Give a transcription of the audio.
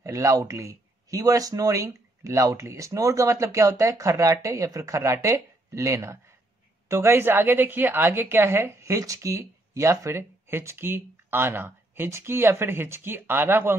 Loudly. He was snoring loudly. Snore का मतलब क्या होता है? खर्राटे या फिर खर्राटे लेना। तो गाइज आगे देखिए, आगे क्या है? हिचकी या फिर हिचकी आना। हिचकी या फिर हिचकी आना को।